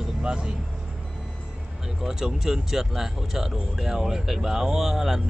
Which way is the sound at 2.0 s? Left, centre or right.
Centre.